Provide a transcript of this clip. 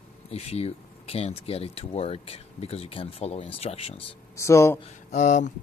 if you can't get it to work because you can't follow instructions. So.